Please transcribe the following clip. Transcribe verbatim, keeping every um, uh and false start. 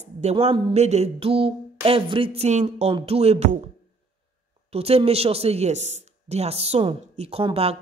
They want make they do everything undoable to take make sure say yes, their son, he come back.